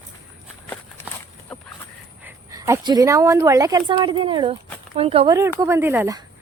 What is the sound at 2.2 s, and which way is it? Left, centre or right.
Speech, centre.